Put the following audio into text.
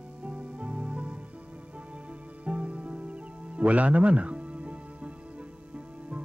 Wala naman ah.